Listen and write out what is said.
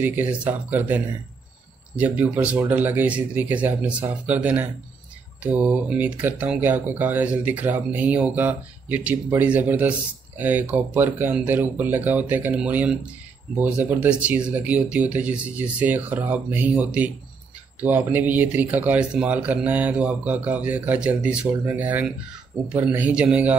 तरीके से साफ़ कर देना है। जब भी ऊपर सोल्डर लगे इसी तरीके से आपने साफ़ कर देना है। तो उम्मीद करता हूँ कि आपका कागज़ जल्दी ख़राब नहीं होगा। ये टिप बड़ी ज़बरदस्त कॉपर के अंदर ऊपर लगा होता है, एल्युमिनियम बहुत ज़बरदस्त चीज़ लगी होती है जिससे ये ख़राब नहीं होती। तो आपने भी ये तरीक़ाकार इस्तेमाल करना है तो आपका कागज़ का जल्दी सोल्डरिंग आयरन ऊपर नहीं जमेगा।